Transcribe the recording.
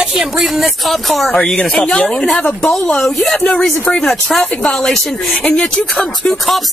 I can't breathe in this cop car. Are you going to stop yelling? And y'all don't even have a bolo. You have no reason for even a traffic violation, and yet you come two cops.